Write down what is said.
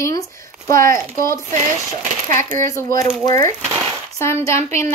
But Goldfish crackers would work. So I'm dumping